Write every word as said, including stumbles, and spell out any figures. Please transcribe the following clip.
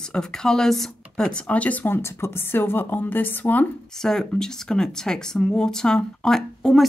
Of colours, but I just want to put the silver on this one. So I'm just gonna take some water. I almost